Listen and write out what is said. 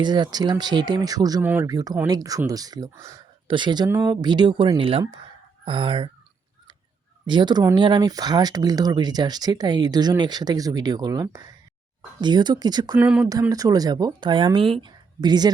ব্রিজে যাচ্ছিলাম সেই টাইমে সূর্য মামার ভিউটা অনেক সুন্দর ছিল, তো সেই জন্য ভিডিও করে নিলাম। আর যেহেতু রনি আর আমি ফার্স্ট বিলদহর ব্রিজে আসছি, তাই দুজন একসাথে কিছু ভিডিও করলাম। যেহেতু কিছুক্ষণের মধ্যে আমরা চলে যাব, তাই আমি ব্রিজের।